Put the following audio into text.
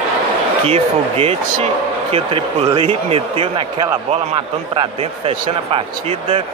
Que foguete que o Tripoli meteu naquela bola, matando pra dentro, fechando a partida.